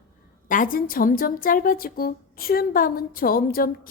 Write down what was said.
낮은 점점 짧아지고 추운 밤은 점점